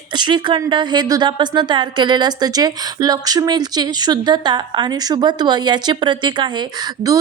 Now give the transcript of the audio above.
श्रीखंड हे दुधापासून तयार केलेलं असतं, जे लक्ष्मीची शुद्धता आणि शुभत्व याचे प्रतीक आहे. दूध.